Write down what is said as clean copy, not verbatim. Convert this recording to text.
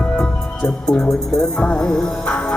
จะปวดเกินไป